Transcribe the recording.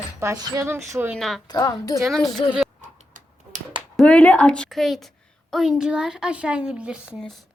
Başlayalım şu oyuna. Tamam, dur. dur, dur. Canım sıkılıyor. Böyle aç. Kayıt. Oyuncular aşağı inebilirsiniz.